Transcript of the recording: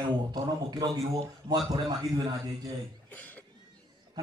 Tondũ no mũkĩrogirwo mwatũrema ithuĩ na JJ.